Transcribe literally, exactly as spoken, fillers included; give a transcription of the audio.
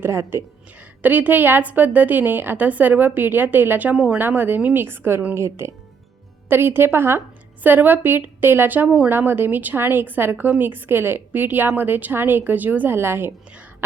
राहते. तर इथे याच पद्धतीने आता सर्व पीठ या तेलाच्या मोहनामध्ये मी मिक्स करून घेते. तर इथे पहा, सर्व पीठ तेलाच्या मोहनामध्ये मी छान एकसारखं मिक्स केलं आहे. पीठ यामध्ये छान एकजीव झालं आहे.